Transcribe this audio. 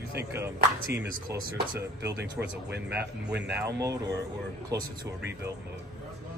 You think the team is closer to building towards a win now mode or closer to a rebuild mode?